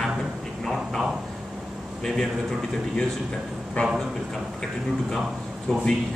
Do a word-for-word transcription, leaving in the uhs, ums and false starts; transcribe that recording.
Happen. If not now, maybe another twenty, thirty years, that problem will come, continue to come. So we